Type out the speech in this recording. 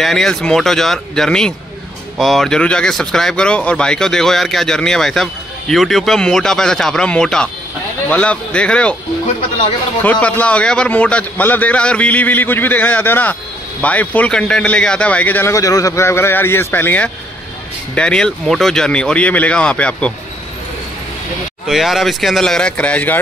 Daniels moto journey, और जरूर जाके सब्सक्राइब करो। और भाई को देखो यार क्या जर्नी है भाई साहब, यूट्यूब पे मोटा पैसा छाप रहा है, मोटा, मतलब देख रहे हो, खुद पतला हो गया पर मोटा, मतलब देख रहे हो, अगर व्हीली वीली कुछ भी देखना चाहते हो ना भाई, फुल कंटेंट लेके आता है। भाई के चैनल को जरूर सब्सक्राइब करो यार। ये स्पेलिंग है Daniel moto journey, और ये मिलेगा वहाँ पे आपको। तो यार अब इसके अंदर लग रहा है क्रैश गार्ड।